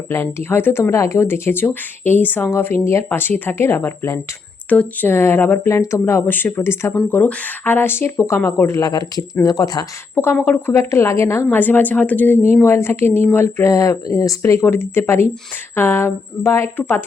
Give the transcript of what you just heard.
প্ল্যান্টটি। হয়তো তোমরা আগেও দেখেছো, এই সং অফ ইন্ডিয়ার পাশেই থাকে রাবার প্ল্যান্ট। তো রাবার প্ল্যান্ট তোমরা অবশ্যই প্রতিস্থাপন করো। আর আসি এর পোকামাকড় লাগার কথা। পোকামাকড় খুব একটা লাগে না, মাঝে মাঝে হয়তো যদি নিম অয়েল থাকে নিম অয়েল স্প্রে করে দিতে পারি, বা একটু পাতলা।